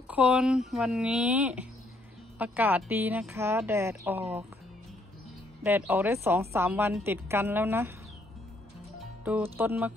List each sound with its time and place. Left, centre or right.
0.1 s a woman's voice: centre
5.6 s a woman's voice: centre
9.2 s speech: centre